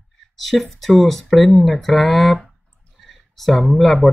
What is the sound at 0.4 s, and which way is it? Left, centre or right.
Speech, centre.